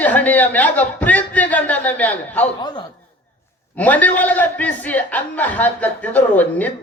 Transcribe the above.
ಹಣಿಯ ಮ್ಯಾಗ, ಪ್ರೀತಿ ಗಂಡನ ಮ್ಯಾಗ. ಹೌದು. ಮನಿ ಒಳಗ ಬಿಸಿ ಅನ್ನ ಹಾಕತ್ತಿದ್ರು. ನಿದ್ದೆ.